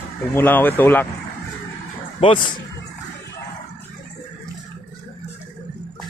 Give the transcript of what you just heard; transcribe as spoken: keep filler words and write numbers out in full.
Huwag mo lang ako itulak. Boss!